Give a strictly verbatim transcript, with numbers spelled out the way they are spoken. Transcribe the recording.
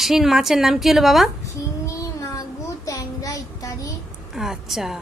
মাছের নাম কি হলো বাবা? শিঙি, মাগুর, ট্যাংরা ইত্যাদি। আচ্ছা।